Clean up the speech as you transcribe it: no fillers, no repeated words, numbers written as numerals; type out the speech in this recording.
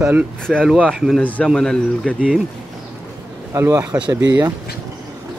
في ألواح من الزمن القديم، ألواح خشبية.